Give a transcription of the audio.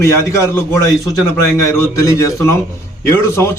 ఈ అధికారులకు కూడా ఈ సూచనప్రాయంగా ఈరోజు తెలియజేస్తున్నాం. 7 సంవత్సరాలు.